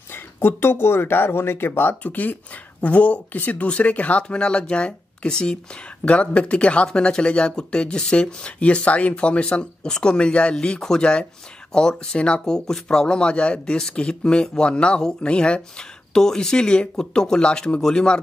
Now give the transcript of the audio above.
कुत्तों को रिटायर होने के बाद चूंकि वो किसी दूसरे के हाथ में ना लग जाएं, किसी गलत व्यक्ति के हाथ में ना चले जाएं कुत्ते, जिससे ये सारी इन्फॉर्मेशन उसको मिल जाए, लीक हो जाए और सेना को कुछ प्रॉब्लम आ जाए, देश के हित में वह ना हो, नहीं है, तो इसीलिए कुत्तों को लास्ट में गोली मार।